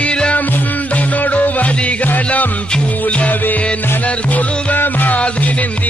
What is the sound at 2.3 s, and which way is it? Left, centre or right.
Music, left.